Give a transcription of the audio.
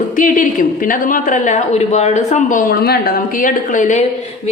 വൃത്തിയായിട്ടിരിക്കും. പിന്നെ അത് മാത്രമല്ല, ഒരുപാട് സംഭവങ്ങളും വേണ്ട. നമുക്ക് ഈ അടുക്കളയിൽ.